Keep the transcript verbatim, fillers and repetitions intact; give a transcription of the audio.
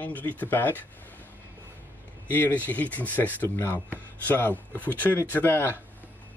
Underneath the bed, here is your heating system now. So if we turn it to there.